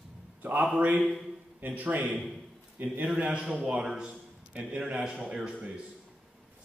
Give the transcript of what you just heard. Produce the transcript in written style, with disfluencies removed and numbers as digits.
To operate and train in international waters and international airspace.